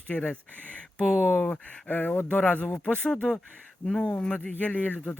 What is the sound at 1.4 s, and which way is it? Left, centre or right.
Speech, left.